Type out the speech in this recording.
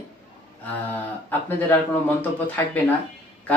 আপনাদের আর কোনো মন্তব্য থাকবে না।